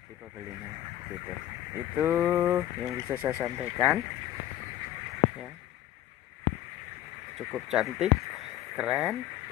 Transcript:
Tipe Bellina gitu. Itu yang bisa saya sampaikan ya. Cukup cantik, keren.